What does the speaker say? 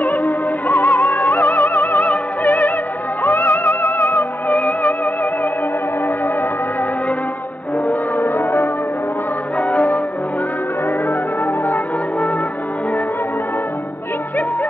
In c'è più.